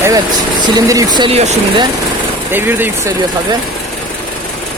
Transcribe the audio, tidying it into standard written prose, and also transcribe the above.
Evet, silindir yükseliyor şimdi. Devir de yükseliyor tabi.